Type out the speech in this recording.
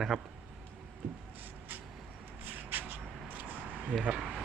นะครับ นี่ครับ